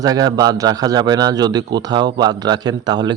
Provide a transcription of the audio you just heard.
জায়গায় বাদ রাখা যাবে না, যদি কোথাও বাদ রাখেন তাহলে।